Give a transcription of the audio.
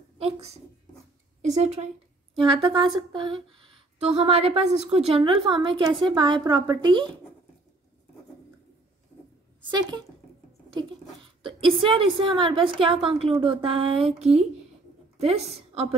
X, is it right? यहाँ तक आ सकता है। तो हमारे पास इसको जनरल फॉर्म में कैसे, by property second, ठीक है। तो इससे और इससे हमारे पास क्या कंक्लूड होता है कि दिस।